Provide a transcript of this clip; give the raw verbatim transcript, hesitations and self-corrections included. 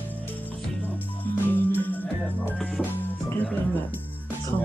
นี่นะ ก็เป็นแบบของ